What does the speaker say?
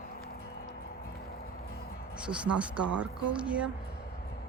Сосна Старкл є.